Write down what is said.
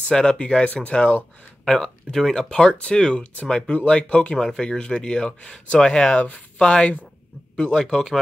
Setup, you guys can tell I'm doing a part 2 to my bootleg Pokemon figures video. So I have 5 bootleg Pokemon.